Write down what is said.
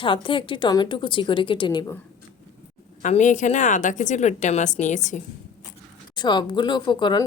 সাথে একটি টমেটো কুচি করে কেটে নিব। আমি এখানে আধা কেজি লইট্টা মাছ নিয়েছি। সবগুলো উপকরণ।